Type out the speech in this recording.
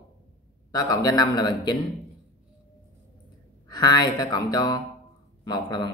ta cộng cho 5 là bằng 9. 2 ta cộng cho 1 là bằng.